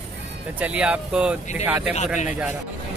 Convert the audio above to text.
तो चलिए आपको दिखाते हैं पूरा नज़ारा।